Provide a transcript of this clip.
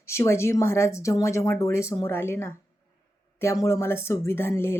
शिवाजी महाराज जेव्हा जेव्हा डोळेसमोर आले ना, त्यामुळं मला संविधान लिहायला.